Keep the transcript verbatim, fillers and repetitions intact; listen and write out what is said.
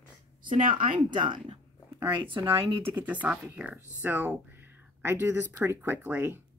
So now I'm done. All right, so now I need to get this off of here. So I do this pretty quickly.